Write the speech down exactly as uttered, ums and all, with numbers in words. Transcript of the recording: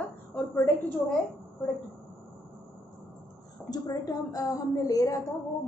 और प्रोडक्ट जो है, प्रोडक्ट जो प्रोडक्ट हम आ, हमने ले रहा था वो।